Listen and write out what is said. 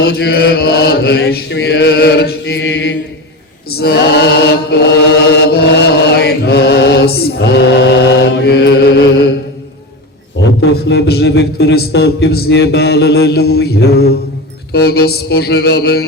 Niespodziewanej śmierci, zachowaj nas, Panie. Oto chleb żywy, który stąpił z nieba, alleluja. Kto go spożywa, będzie